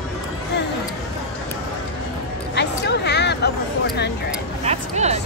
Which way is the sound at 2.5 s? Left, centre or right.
Left.